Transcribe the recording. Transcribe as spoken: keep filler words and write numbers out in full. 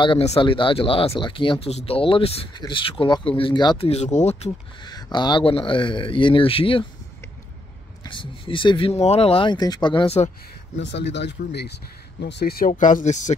A mensalidade lá, sei lá, quinhentos dólares, eles te colocam, engatam esgoto, a água é, e energia, e você mora lá, entende, pagando essa mensalidade por mês. Não sei se é o caso desses aqui.